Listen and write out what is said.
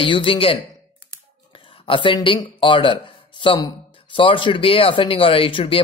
Using an ascending order. Some sort should be a ascending order. It should be a